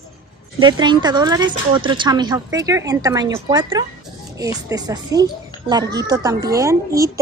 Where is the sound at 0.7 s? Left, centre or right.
Centre.